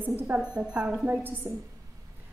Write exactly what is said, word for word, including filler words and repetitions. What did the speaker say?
And develop their power of noticing.